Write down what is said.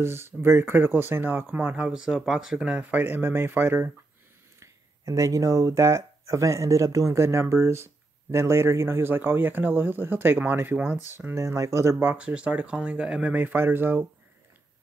Was very critical, saying, "Oh, come on, how is a boxer gonna fight MMA fighter?" And then, you know, that event ended up doing good numbers. Then later, you know, he was like, "Oh yeah, Canelo, he'll take him on if he wants." And then like other boxers started calling the MMA fighters out.